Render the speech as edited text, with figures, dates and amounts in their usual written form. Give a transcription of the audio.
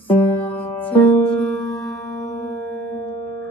嗦加提。